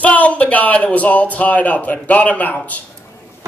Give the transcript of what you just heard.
Found the guy that was all tied up and got him out.